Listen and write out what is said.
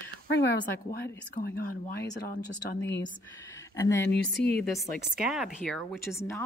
Right away I was like, what is going on? Why is it on just on these? And then you see this like scab here, which is not